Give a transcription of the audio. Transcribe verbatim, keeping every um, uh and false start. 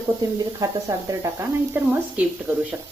कोथिंबीर खात असाल तर टाका, नाहीतर मग स्किप करू शकता.